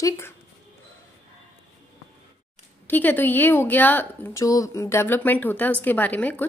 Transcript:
ठीक है, तो ये हो गया जो डेवलपमेंट होता है उसके बारे में कुछ।